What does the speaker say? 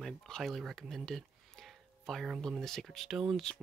I highly recommend it. Fire Emblem and the Sacred Stones.